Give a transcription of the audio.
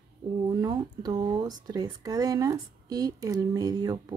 1, 2, 3 cadenas y el medio punto.